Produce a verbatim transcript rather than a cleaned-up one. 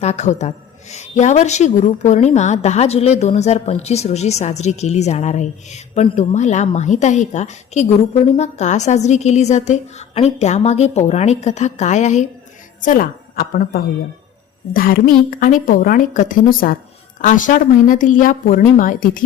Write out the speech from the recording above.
दाखवतात. यावर्षी गुरुपौर्णिमा दहा जुलै दोन हजार पंचवीस रोजी साजरी केली जाणार आहे. पण तुम्हाला माहीत आहे का की गुरुपौर्णिमा का साजरी केली जाते आणि त्यामागे पौराणिक कथा काय आहे? चला, आपण पाहूया. धार्मिक आणि पौराणिक कथेनुसार आषाढ महिन्यातील या पौर्णिमा तिथी.